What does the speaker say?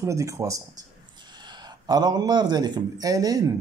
ولا décroissante. Alors الله يرضي عليكم، ln.